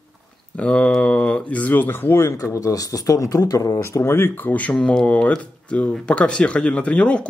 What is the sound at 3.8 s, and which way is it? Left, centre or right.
Speech, left.